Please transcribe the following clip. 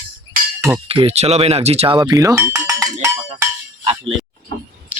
Okay, ચલો ભાઈ નાગજી, ચા બા પી લો.